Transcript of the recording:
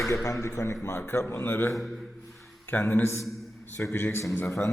Egepen Dikonik marka. Bunları kendiniz sökeceksiniz efendim.